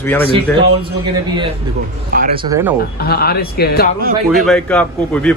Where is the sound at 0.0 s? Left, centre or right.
Centre.